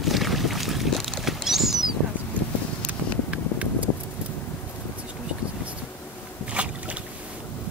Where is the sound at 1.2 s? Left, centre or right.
Centre.